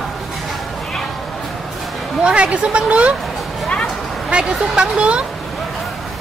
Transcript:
Mua hai cái súng bắn nước. Hai cái súng bắn nước.